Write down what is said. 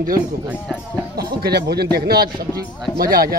दे उनको। अच्छा, अच्छा। गजब भोजन देखना आज सब्जी, अच्छा। मजा आ जाए।